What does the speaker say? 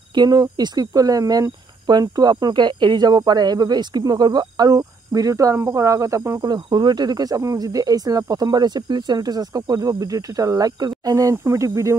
কিয়নো স্কিপ কৰিলে মেইন পইণ্টটো আপোনালোকে এৰি যাব পাৰে, সেইবাবে স্কিপ নকৰিব। আৰু ভিডিঅ'টো আৰম্ভ কৰাৰ আগত আপোনালোকলৈ সৰু এটা ৰিকুৱেষ্ট, আপোনালোক যদি এই চেনেলত প্ৰথমবাৰ আহিছে, প্লিজ চেনেলটো ছাবস্ক্ৰাইব কৰি দিব, ভিডিঅ'টো এটা লাইক কৰিব। এনে ইনফৰ্মেটিভ ভিডিঅ'।